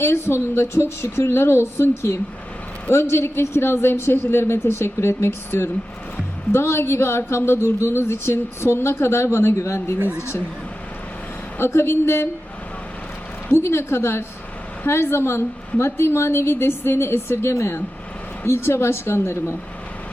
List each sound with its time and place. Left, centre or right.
0.0 s speech: left
11.5 s speech: left
13.5 s speech: left